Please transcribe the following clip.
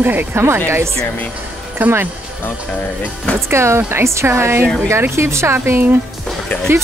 Okay, come on, guys. Jeremy. Come on. Okay. Let's go. Nice try. Bye, we got to keep shopping. Okay. Keep